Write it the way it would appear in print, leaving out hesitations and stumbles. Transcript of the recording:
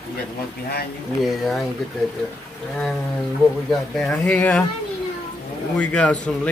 You got the ones behind you? Yeah, I ain't get that yet. And what we got down here, we got some.